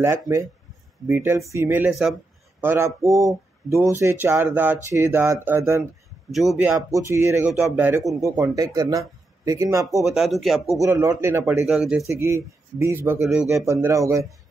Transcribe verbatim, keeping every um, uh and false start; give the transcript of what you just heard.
Black में beetle female है सब। और आपको दो से चार दांत, छः दांत, अदंत जो भी आपको चाहिए रहेगा तो आप डायरेक्ट उनको कांटेक्ट करना। लेकिन मैं आपको बता दूं कि आपको पूरा लॉट लेना पड़ेगा, जैसे कि बीस बकरे हो गए, पंद्रह हो गए।